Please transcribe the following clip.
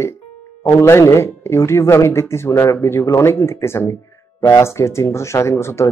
অনলাইনে ইউটিউবে আমি দেখতেছি ওনার ভিডিওগুলো অনেকদিন দেখতেছি আমি, প্রায় আজকে 3 বছর 3.5 বছর ধরে।